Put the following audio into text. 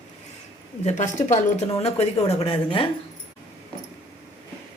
இந்த ஃபஸ்ட்டு பால் ஊற்றினோன்னா கொதிக்க விடக்கூடாதுங்க.